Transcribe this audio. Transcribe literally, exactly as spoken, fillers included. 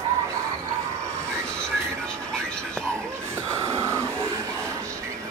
They say this place is haunted.